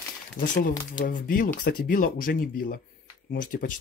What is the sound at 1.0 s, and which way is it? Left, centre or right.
Speech, left.